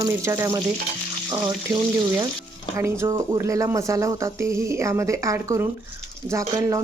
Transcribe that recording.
मिरच्या त्यामध्ये ठेवून घेऊया आणि जो उरलेला मसाला होता तेही यामध्ये ॲड करून झाकण लावून.